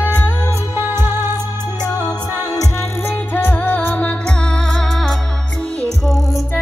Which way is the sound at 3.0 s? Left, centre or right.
Left.